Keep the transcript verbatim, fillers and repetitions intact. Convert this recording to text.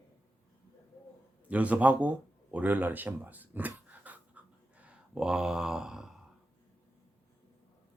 연습하고 월요일 날 시험 봤습니다. 와.